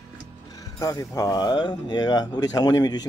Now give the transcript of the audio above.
Coffee pot. 얘가 우리 장모님이 주신.